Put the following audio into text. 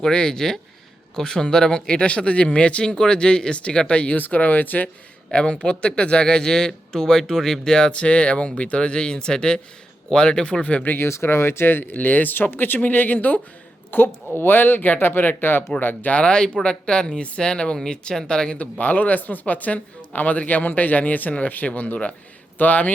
করে এই যে খুব সুন্দর, এবং এটার সাথে যে ম্যাচিং করে যেই স্টিকারটা ইউজ করা হয়েছে এবং প্রত্যেকটা জায়গায় যে 2x2 রিপ দেওয়া আছে এবং ভিতরে যে ইনসাইডে কোয়ালিটিফুল ফেব্রিক ইউজ করা হয়েছে, লেস সব কিছু মিলিয়ে কিন্তু খুব ওয়েল গেট আপের একটা প্রোডাক্ট। যারা এই প্রোডাক্টটা নিচ্ছেন এবং নিচ্ছেন তারা কিন্তু ভালো রেসপন্স পাচ্ছেন, আমাদেরকে এমনটাই জানিয়েছেন ব্যবসায়ী বন্ধুরা। তো আমি।